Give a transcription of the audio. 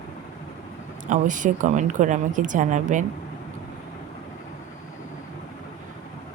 অবশ্যই কমেন্ট করে আমাকে জানাবেন।